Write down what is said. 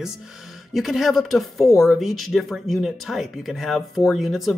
You can have up to 4 of each different unit type. You can have 4 units of